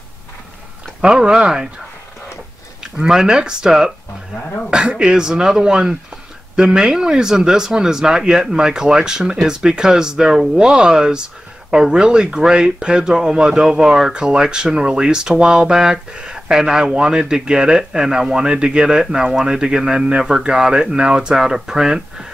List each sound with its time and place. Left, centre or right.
1.0 s speech: centre
2.8 s speech: centre